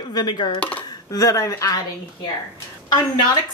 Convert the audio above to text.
Vinegar that I'm adding here. I'm not